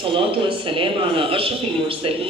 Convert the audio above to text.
الصلاة والسلام على أشرف المرسلين.